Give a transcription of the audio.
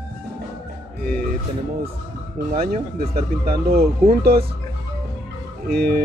Tenemos un año de estar pintando juntos.